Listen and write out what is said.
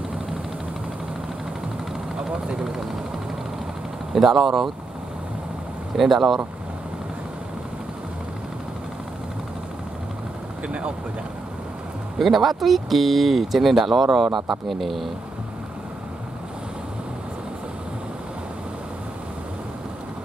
Apa sih kalau Tidak loro. Ini ndak loro. Kena opo ya? Ya kena watu iki, cene ndak loro natap ngene.